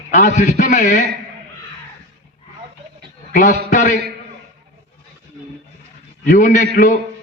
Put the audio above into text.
ఆ సిస్టమే క్లస్టర్ యూనిట్లు.